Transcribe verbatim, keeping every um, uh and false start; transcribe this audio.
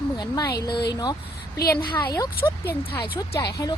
เหมือนใหม่เลยเนาะเปลี่ยนถ่ายยกชุดเปลี่ยนถ่ายชุดใหญ่ให้ลูก